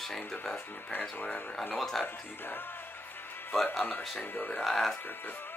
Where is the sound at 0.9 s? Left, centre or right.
Left.